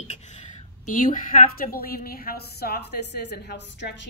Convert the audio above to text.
You have to believe me how soft this is and how stretchy.